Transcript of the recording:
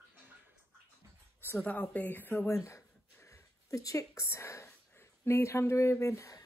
So that'll be for when the chicks need hand rearing.